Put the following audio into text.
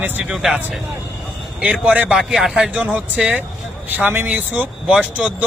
ইনস্টিটিউটে আছে। এরপরে বাকি 28 জন হচ্ছে শামীম ইউসুফ, বয়স 14।